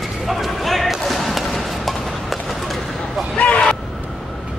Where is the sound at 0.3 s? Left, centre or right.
Centre.